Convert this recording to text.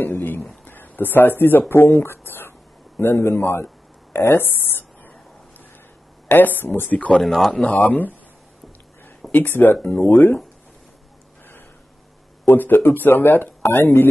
Liegen. Das heißt, dieser Punkt nennen wir mal S. S muss die Koordinaten haben, x-Wert 0 und der y-Wert 1